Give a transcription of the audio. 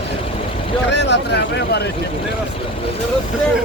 Крила треба виварити, не росте. Не росте.